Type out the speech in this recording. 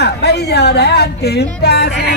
Bây giờ để anh kiểm tra xem.